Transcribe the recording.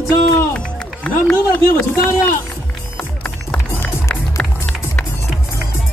Cho năm nữ vận động viên của chúng ta đi ạ.